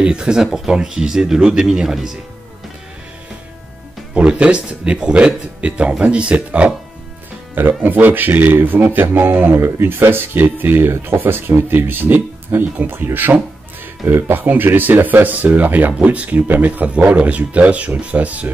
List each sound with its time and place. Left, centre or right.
0.0 s speech: centre
4.1 s speech: right
7.5 s speech: right
9.5 s speech: right
14.4 s speech: right